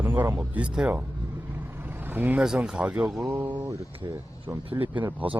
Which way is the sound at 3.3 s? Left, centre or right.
Right.